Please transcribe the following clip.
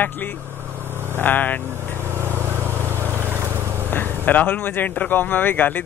And Rahul मुझे intercom में भी गाली।